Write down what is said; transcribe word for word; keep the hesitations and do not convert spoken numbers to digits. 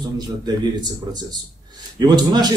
Нужно довериться процессу. И вот в нашей